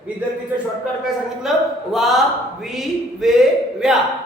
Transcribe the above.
विद्यार्थीचं shortcut काय सांगितलं? वा, वी, वे, व्या.